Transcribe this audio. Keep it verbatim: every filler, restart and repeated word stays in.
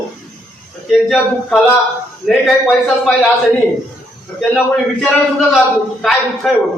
त्यांच्या दुःखाला नाही काही पैसाच पाहिजे असं नाही, तर त्यांना कोणी विचारायला सुद्धा जात नाही काय दुःख आहे होतं.